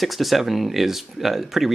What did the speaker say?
6 to 7 is pretty